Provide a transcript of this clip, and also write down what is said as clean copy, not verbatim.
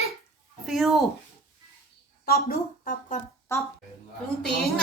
ฟิว ตอบดู ตอบก่อน ตอบ ตึงติ๋ง